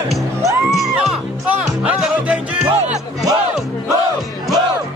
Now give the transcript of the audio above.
Ainda não entendi.